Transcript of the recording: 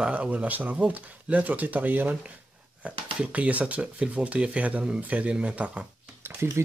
أو 10 فولت لا تعطي تغييرا في القياسات في الفولتية في هذه المنطقة. في الفيديو.